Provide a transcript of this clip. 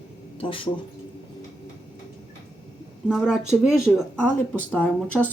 Та що навряд чи виживе, але поставимо. Часом.